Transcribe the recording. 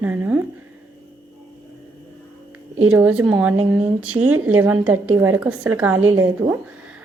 ఈరోజు మార్నింగ్ నుంచి 11:30 వరకు అస్సలు ఖాళీ లేదు.